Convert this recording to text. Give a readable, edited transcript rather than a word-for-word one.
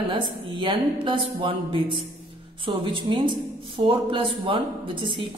As n plus 1 bits. So which means 4 plus 1, which is equal.